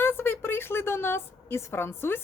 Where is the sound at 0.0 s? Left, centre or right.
Left.